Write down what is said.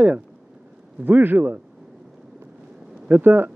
Выжила. Это